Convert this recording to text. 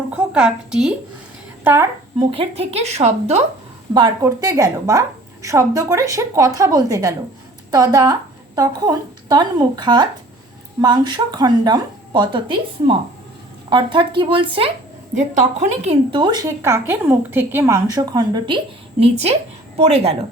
মূর্খ কাকটি তার মুখের থেকে শব্দ বার করতে গেল বা শব্দ করে সে কথা বলতে গেল। তদা তখন তন্মুখাৎ মাংসখণ্ডম পততি স্ম। অর্থাৎ কি বলছে যে তখনই কিন্তু সে কাকের মুখ থেকে মাংসখণ্ডটি নিচে পড়ে গেল।